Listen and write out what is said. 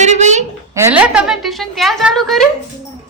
ભાઈ, એટલે તમે ટ્યુશન ત્યાં ચાલુ કર્યું?